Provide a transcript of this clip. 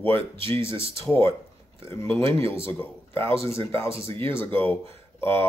What Jesus taught millennials ago, thousands and thousands of years ago.